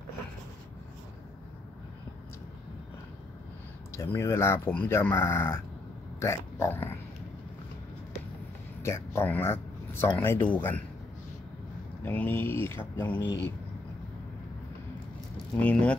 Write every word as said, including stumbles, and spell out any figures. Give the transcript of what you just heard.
เดี๋ยวมีเวลาผมจะมา แกะกล่อง แกะกล่องแล้วส่องให้ดูกัน ยังมีอีกครับยังมีอีก มีเนื้อ